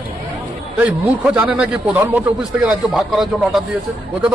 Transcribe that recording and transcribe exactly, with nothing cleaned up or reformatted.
এই মূর্খ জানে নাকি প্রধানমন্ত্রী অফিস থেকে রাজ্য ভাগ করার জন্য অর্ডার দিয়েছে? ওকে তো।